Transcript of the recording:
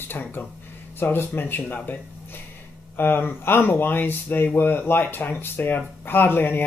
Tank gun. So I'll just mention that bit. Armour-wise, they were light tanks. They had hardly any